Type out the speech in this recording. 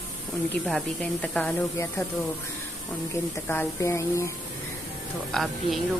उनकी भाभी का इंतकाल हो गया था तो उनके इंतकाल पे आई हैं, तो आप यहीं।